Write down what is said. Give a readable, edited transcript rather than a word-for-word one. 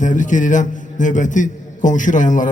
Təbrik edirəm. Növbəti qonşu rayonlara.